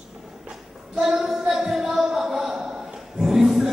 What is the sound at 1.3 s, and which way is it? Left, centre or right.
Music, centre.